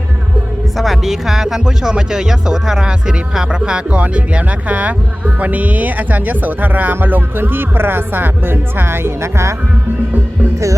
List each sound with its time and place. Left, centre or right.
0.8 s speech: centre; by 9.6 s right